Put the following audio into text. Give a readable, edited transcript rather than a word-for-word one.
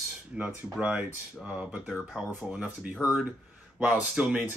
Not too bright, but they're powerful enough to be heard while still maintaining.